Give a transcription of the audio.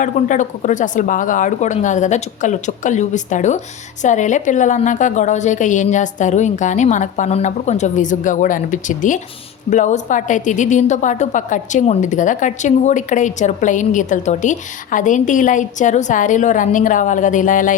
ఆడుకుంటాడు, ఒక్కొక్క రోజు అసలు బాగా ఆడుకోవడం కాదు కదా, చుక్కలు చుక్కలు చూపిస్తాడు. సరేలే పిల్లలు అన్నాక గొడవ చేయక ఏం చేస్తారు ఇంకా అని మనకు పని ఉన్నప్పుడు కొంచెం విసుగ్గా కూడా అనిపించిద్ది. బ్లౌజ్ పార్ట్ అయితే ఇది. దీంతో పాటు కట్చింగ్ ఉండిద్ది కదా, కట్చింగ్ కూడా ఇక్కడే ఇచ్చారు ప్లెయిన్ గీతలతోటి. అదేంటి ఇలా ఇచ్చారు, శారీలో రన్నింగ్ రావాలి కదా, ఇలా ఎలా.